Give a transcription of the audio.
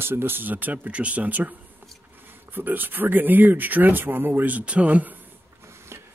And this is a temperature sensor for this friggin' huge transformer, weighs a ton.